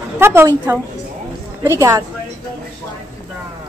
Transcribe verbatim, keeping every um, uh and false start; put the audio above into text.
Tá bom, então. Obrigada.